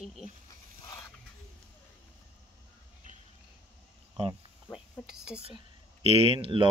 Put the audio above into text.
କ'ଣ? Wait, what does this say? In.